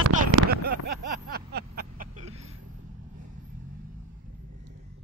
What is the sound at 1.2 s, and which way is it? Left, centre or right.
Vehicle, right.